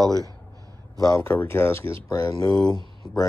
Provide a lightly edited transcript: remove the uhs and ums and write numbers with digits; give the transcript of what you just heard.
Valve cover caskets, brand new.